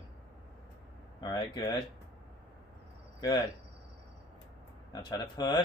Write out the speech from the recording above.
All right, good. Good. Now try to push.